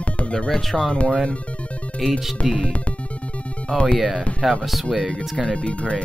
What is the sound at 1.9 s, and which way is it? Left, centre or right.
Speech, centre.